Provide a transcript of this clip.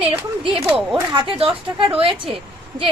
এরকম দেবো, ওর হাতে 10 টাকা রয়েছে, যে।